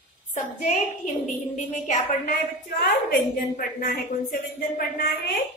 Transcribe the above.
Subject Hindi. Hindi में क्या पढ़ना है बच्चों? आज व्यंजन पढ़ना है। कौन से व्यंजन पढ़ना है?